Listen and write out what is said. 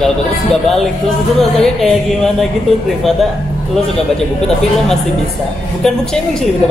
Terus nggak balik, terus itu rasanya kayak gimana gitu, daripada lo suka baca buku tapi lo masih bisa, bukan book shaming sih lebih.